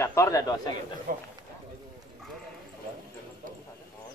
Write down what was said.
Dadosnya gitu.